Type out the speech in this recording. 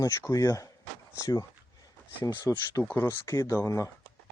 Ночку я цю 700 штук розкидав на.